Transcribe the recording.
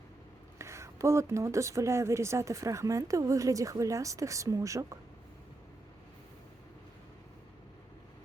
Полотно дозволяє вирізати фрагменти у вигляді хвилястих смужок.